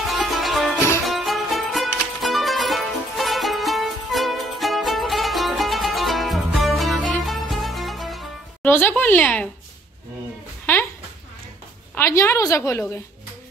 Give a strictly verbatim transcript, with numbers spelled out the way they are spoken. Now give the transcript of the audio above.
रोज़ा खोलने आए हो? हैं? आज यहाँ रोज़ा खोलोगे?